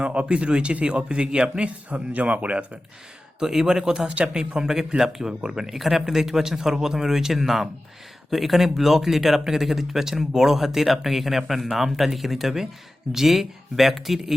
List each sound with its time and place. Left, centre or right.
0.0 s speech: right
1.9 s speech: right
3.4 s speech: centre